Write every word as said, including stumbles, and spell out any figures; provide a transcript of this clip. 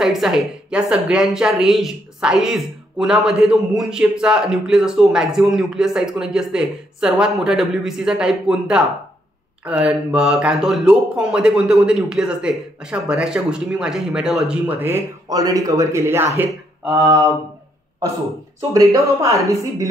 आहे, या सगळ्यांच्या रेंज, साईज, कोणामध्ये तो मून शेपचा न्यूक्लियस असतो, maximum nucleus size कोणाची असते, सर्वात मोठा डब्ल्यू बी सीचा टाईप कोणता, काय म्हणतो, लोब फॉर्ममध्ये कोणते कोणते न्यूक्लियस असते, अशा बऱ्याचशा गोष्टी मी माझ्या हिमॅटॉलॉजीमध्ये ऑलरेडी कव्हर केलेल्या आहेत. असो, so breakdown of R B C.